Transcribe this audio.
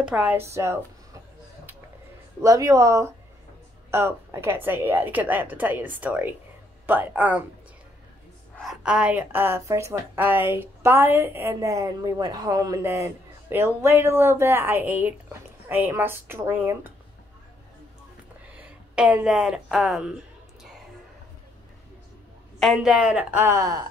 Surprise, so love you all. Oh, I can't say it yet because I have to tell you the story. But, I, first one, I bought it, and then we went home, and then we waited a little bit. I ate my shrimp, and then,